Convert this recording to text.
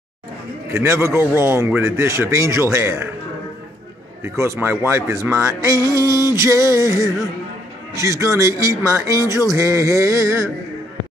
Can never go wrong with a dish of angel hair. Because my wife is my angel. She's gonna eat my angel hair.